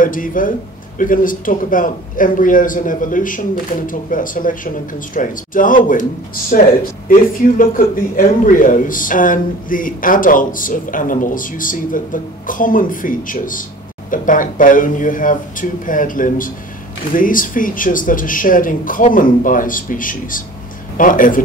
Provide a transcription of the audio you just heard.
BioDevo. We're going to talk about embryos and evolution. We're going to talk about selection and constraints. Darwin said, if you look at the embryos and the adults of animals, you see that the common features, the backbone, you have two paired limbs, these features that are shared in common by species are ever